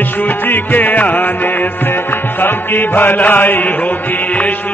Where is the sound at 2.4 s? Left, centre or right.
Left.